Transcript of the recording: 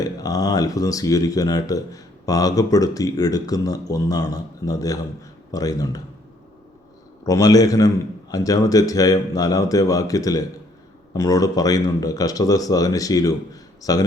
ആ അത്ഭുതം സ്വീകരിക്കാനായിട്ട് പാകപ്പെടുത്തി എടുക്കുന്ന ഒന്നാണ് എന്ന് അദ്ദേഹം പറയുന്നുണ്ട്. റോമാലേഖനം 5-ാമത്തെ അധ്യായം 4-ാമത്തെ വാക്യത്തിൽ നമ്മളോട് പറയുന്നുണ്ട്, കഷ്ടത സഹനശീലവും.